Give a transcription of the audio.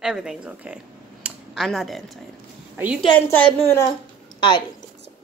Everything's okay. I'm not dead inside. Are you dead inside, Luna? I didn't think so.